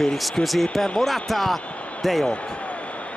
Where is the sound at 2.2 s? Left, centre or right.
Left.